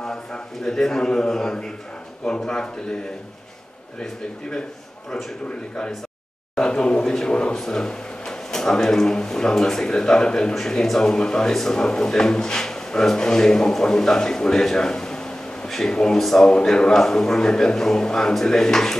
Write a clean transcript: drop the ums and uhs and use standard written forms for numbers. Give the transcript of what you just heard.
Vedem în contractele respective procedurile care s-au. Domnul vice, vă rog să avem cu doamna secretară pentru ședința următoare să vă putem răspunde în conformitate cu legea și cum s-au derulat lucrurile pentru a înțelege și